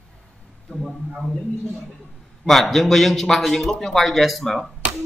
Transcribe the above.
បាទយើងបើយើងច្បាស់ថាយើងលុបយើងវាយ yes មក។